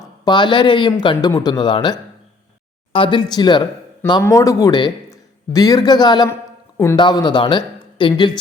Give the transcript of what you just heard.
പലരെയും കണ്ടുമുട്ടുന്നതാണ്. അതിൽ ചിലർ നമ്മോടുകൂടെ ദീർഘകാലം ഉണ്ടാവുന്നതാണ്. എങ്കിൽ.